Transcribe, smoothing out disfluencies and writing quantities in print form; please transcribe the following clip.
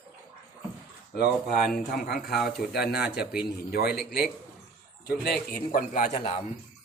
เราผ่านถ้ำค้างคาวจุดด้านหน้าจะเป็นหินย้อยเล็กๆ จุดแรกเห็นควันปลาฉลาม